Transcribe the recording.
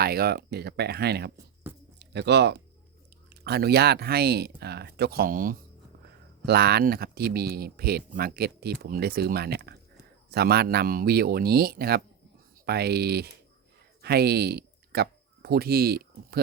ก็เดี๋ยวจะแปะให้นะครับ แล้วก็ อนุญาตให้เจ้าของ ร้านนะครับที่มีเพจ Market ที่ผมได้ซื้อมาเนี่ย สามารถนำวิดีโอนี้นะครับ ไป ให้ กับผู้ที่เพื่อ